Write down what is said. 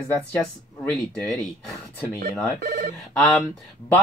That's just really dirty to me, you know. But